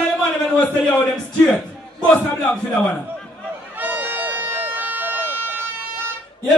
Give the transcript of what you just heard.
The man them know say yo them straight. Bust a blank for that one. Yeah.